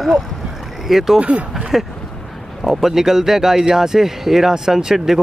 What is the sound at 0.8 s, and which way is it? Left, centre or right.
Speech, centre.